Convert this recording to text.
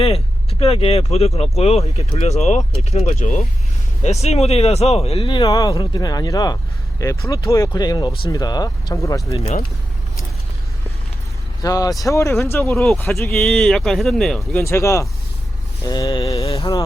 특별하게 보여드릴 건 없고요. 이렇게 돌려서 키는 거죠. SE 모델이라서 LE나 그런 것들이 아니라 플루토 에어컨이 이런 건 없습니다. 참고로 말씀드리면. 자, 세월의 흔적으로 가죽이 약간 해졌네요. 이건 제가 하나.